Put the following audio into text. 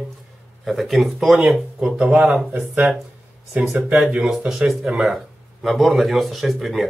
Это King Tony, код товара SC7596MR. Набор на 96 предметов.